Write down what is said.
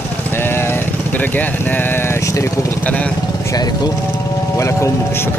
برجاء اشتركوا بالقناة وشاركوا، ولكم الشكر.